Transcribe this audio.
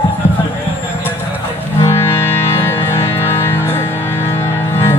(no speech)